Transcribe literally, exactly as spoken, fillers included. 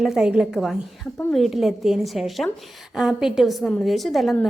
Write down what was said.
തൈകളൊക്കെ വാങ്ങി. അപ്പം വീട്ടിലെത്തിയതിന് ശേഷം പിറ്റേ ദിവസം നമ്മൾ വിചാരിച്ചു ഇതെല്ലാം.